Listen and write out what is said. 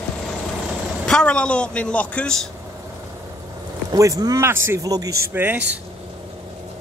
Parallel opening lockers with massive luggage space.